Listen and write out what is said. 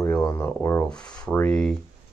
On the oral free.